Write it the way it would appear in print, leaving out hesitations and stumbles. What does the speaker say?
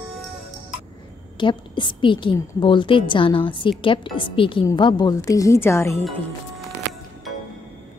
Kept speaking, बोलते जाना। She kept speaking, वह बोलती ही जा रही थी।